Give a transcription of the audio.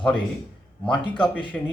ধরে মাটি কাঁপে সে।